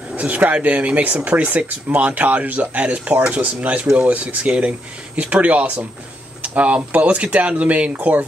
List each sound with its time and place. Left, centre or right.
0.1 s speech: right